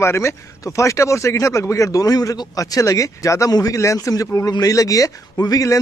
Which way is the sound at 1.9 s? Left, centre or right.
Left.